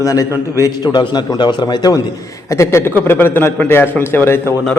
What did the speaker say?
అనేటువంటి వేచి చూడాల్సినటువంటి అవసరం అయితే ఉంది. అయితే టెట్కు ప్రిపేర్ అవుతున్నటువంటి ఆస్పిరెంట్స్ ఎవరైతే ఉన్నారో.